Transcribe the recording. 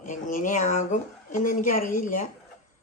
എങ്ങനെയാകും എന്നെനിക്കറിയില്ല.